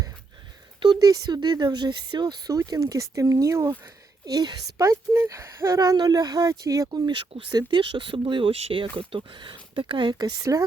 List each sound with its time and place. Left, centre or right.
0.9 s speech: right
3.7 s speech: right
4.8 s speech: right
6.0 s speech: right
7.1 s speech: right